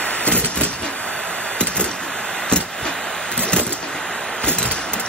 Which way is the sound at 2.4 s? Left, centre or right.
Left.